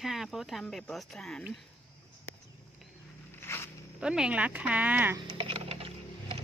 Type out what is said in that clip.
ค่ะเพราะทำแบบปลอดสาร ต้นแมงลักค่ะ